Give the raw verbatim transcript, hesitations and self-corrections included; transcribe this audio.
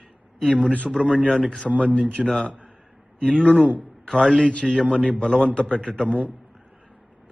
ఈ మునిసుబ్రహ్మణ్యానికి సంబంధించిన ఇల్లును ఖాళీ చేయమని బలవంత పెట్టటము.